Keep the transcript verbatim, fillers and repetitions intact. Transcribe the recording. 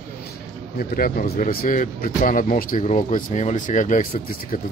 Неприятно, разбира се. При това надмощие игрова, което сме имали. Сега гледах статистиката.